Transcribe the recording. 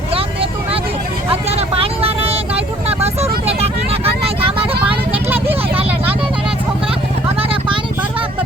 ધ્યાન દેતું નથી. અત્યારે પાણીવાળાએ ગાયઠુકના 200 રૂપિયા ટાંકીના કરી નાખ્યા. અમારે પાણી કેટલા દિવસ હાલે? નાના નાના છોકરા અમારે પાણી ભરવા.